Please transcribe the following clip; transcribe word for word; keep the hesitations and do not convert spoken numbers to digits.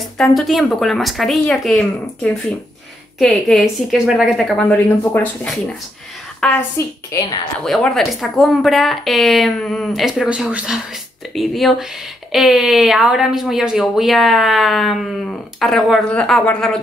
Tanto tiempo con la mascarilla que, que en fin, que, que sí que es verdad que te acaban doliendo un poco las orejinas. Así que nada, voy a guardar esta compra. Eh, espero que os haya gustado este vídeo. Eh, ahora mismo ya os digo, voy a, a, reguardar, a guardarlo.